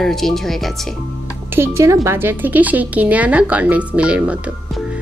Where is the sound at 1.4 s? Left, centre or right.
Right.